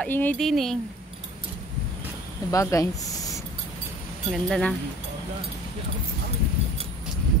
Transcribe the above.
Ingay din eh. Diba guys? Ganda na.